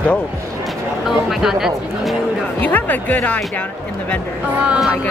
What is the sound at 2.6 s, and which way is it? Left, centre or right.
Speech, left.